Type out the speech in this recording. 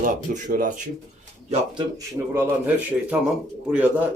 Abi dur şöyle açayım. Yaptım. Şimdi buraların her şeyi tamam. Buraya da